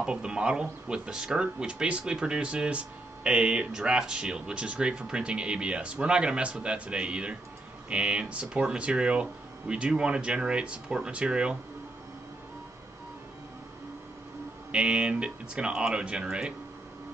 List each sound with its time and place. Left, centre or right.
0.0 s speech: centre
14.7 s speech: centre